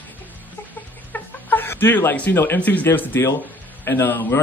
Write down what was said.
Dude, like, so you know, MTV's gave us the deal, and we're